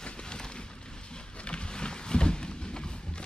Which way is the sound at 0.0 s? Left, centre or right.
Left.